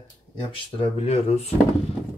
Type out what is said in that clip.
Yapıştırabiliyoruz.